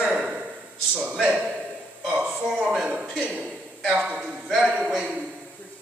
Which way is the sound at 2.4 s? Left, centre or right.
Centre.